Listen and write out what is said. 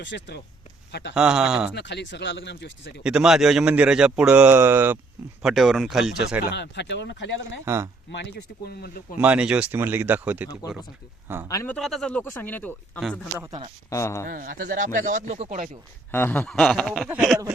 क्षेत्र फाटा. हा, हा, हा. फाट्यापासून खाली सगळं अलग नाही आमच्या वस्तीसाठी. इथं महादेवाच्या मंदिराच्या पुढं फाट्यावरून खालच्या साईडला. फाट्यावरून खाली आलं नाही. मानेची वस्ती कोण म्हटलं कोण? मानेची वस्ती म्हणलं की दाखवते ती. बरोबर. कोण पण सांगतो. आणि मग तो आता लोक सांगितलं तो आमचा धंदा होता ना. हा हा आता जरा आपल्या गावात लोक कोडायचो. हा हा.